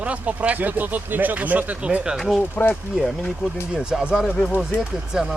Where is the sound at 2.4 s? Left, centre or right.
Left.